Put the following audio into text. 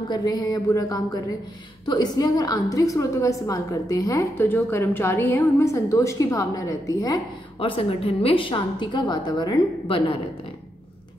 कर रहे हैं या बुरा काम कर रहे हैं। तो इसलिए अगर आंतरिक स्रोतों का इस्तेमाल करते हैं तो जो कर्मचारी हैं उनमें संतोष की भावना रहती है और संगठन में शांति का वातावरण बना रहता है।